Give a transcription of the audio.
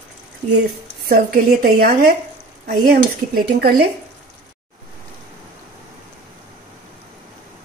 ये सर्व के लिए तैयार है। आइए हम इसकी प्लेटिंग कर लें।